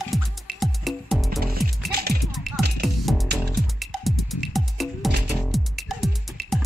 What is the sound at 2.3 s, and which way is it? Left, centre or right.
Music, centre.